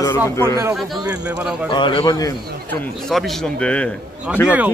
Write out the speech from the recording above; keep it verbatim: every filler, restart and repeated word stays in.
여러분들. 쌉벌레라고 불리는 레바라고 합니다. 아, 레바님 좀 쌉이시던데. 아니에요. 제가.